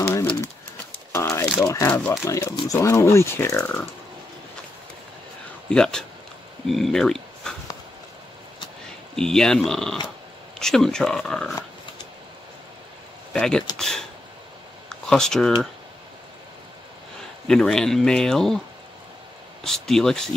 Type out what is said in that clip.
And I don't have that many of them, so I don't really care. We got Mareep, Yanma, Chimchar, Baggett, Cluster, Nidoran Male, Steelix.